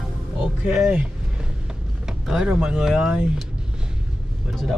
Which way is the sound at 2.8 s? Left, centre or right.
Centre.